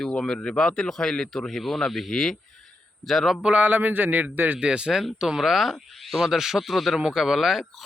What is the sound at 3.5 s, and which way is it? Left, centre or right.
A man's voice, right.